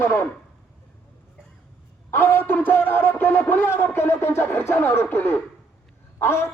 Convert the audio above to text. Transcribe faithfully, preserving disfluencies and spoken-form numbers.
म्हणून. अहो, तुमच्यावर आरोप केले, कोणी आरोप केले? त्यांच्या घरच्यांना आरोप केले. अहो.